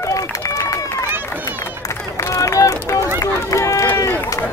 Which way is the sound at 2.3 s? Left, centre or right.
Left.